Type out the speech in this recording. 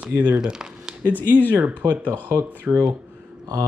It's easier to put the hook through.